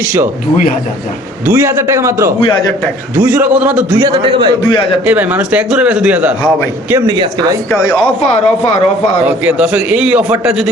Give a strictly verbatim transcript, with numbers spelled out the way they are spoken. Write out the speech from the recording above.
দুই হাজার যান। দুই হাজার টাকা মাত্র। দুই হাজার টাকা। দুই জোড়া কবুতর মাত্র দুই হাজার টাকা ভাই। মাত্র দুই হাজার। এই ভাই, মানুষ তো এক জোড়া বেচে দুই হাজার। হ্যাঁ ভাই। কেমনি কি আজকে ভাই? আজকে offer, offer, offer. ওকে দর্শক, এই অফারটা যদি।